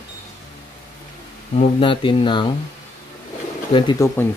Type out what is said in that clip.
Move natin ng 22.5.